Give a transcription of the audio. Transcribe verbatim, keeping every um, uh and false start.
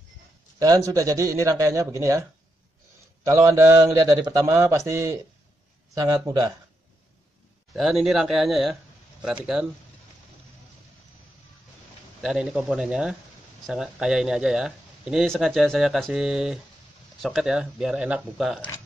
Dan sudah jadi, ini rangkaiannya begini ya. Kalau Anda ngelihat dari pertama pasti sangat mudah. Dan ini rangkaiannya ya, perhatikan. Dan ini komponennya sangat kayak ini aja ya. Ini sengaja saya kasih soket ya, biar enak buka.